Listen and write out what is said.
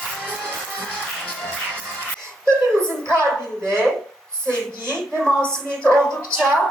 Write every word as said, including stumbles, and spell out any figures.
Hepimizin kalbinde sevgi ve masumiyet oldukça.